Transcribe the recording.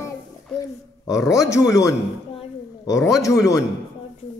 Rajulun. Rajulun.